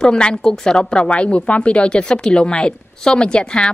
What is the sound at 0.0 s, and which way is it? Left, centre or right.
A woman's voice, left.